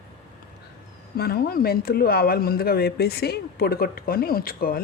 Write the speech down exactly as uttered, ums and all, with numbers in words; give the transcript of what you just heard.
మనం మెంతులు ఆవాలు ముందుగా వేపేసి పొడి కొట్టుకొని ఉంచుకోవాలి.